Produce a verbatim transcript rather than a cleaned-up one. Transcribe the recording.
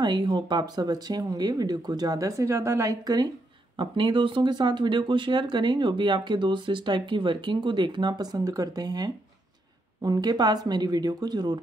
I hope आप सब अच्छे होंगे। वीडियो को ज़्यादा से ज़्यादा लाइक करें, अपने दोस्तों के साथ वीडियो को शेयर करें। जो भी आपके दोस्त इस टाइप की वर्किंग को देखना पसंद करते हैं उनके पास मेरी वीडियो को ज़रूर।